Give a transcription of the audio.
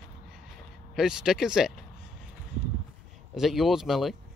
Whose stick is that? Is it yours, Millie?